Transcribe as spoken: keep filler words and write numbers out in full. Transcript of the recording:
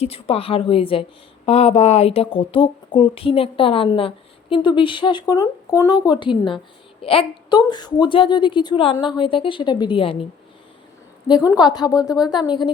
কিছু পাহাড় হয়ে যায়। বাবা, এটা কত কঠিন একটা রান্না! কিন্তু বিশ্বাস করুন, কোনো কঠিন না। একদম সোজা যদি কিছু রান্না হয়ে থাকে সেটা বিরিয়ানি। দেখুন, কথা বলতে বলতে আমি এখানে।